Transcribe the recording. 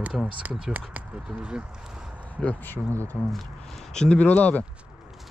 Tamam, sıkıntı yok. Götümüzün. Yok, bir şey olmaz, o tamamdır. Şimdi Birol abi.